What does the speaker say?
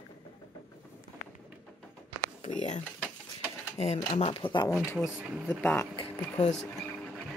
But yeah, I might put that one towards the back because